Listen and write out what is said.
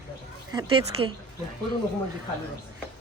तेच की. पडू नको म्हणजे खाली.